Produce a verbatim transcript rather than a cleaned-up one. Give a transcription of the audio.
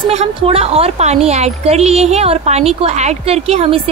इसमें हम थोड़ा और पानी ऐड कर लिए हैं और पानी को ऐड करके हम इसे।